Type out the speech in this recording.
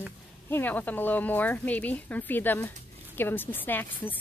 Hang out with them a little more, maybe, and feed them, give them some snacks and